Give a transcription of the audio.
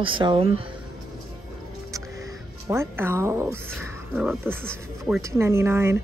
So what else? What about this? Is $14.99.